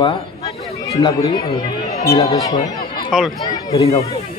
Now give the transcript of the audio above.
Simlaguri, नीलागेश्वर, भेरिंगाव।